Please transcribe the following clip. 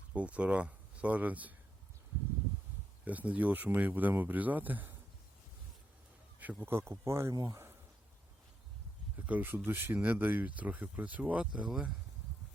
Полтора саджанці. Ясне діло, що ми їх будемо обрізати. Ще поки копаємо. Я кажу, що дощі не дають трохи працювати, але.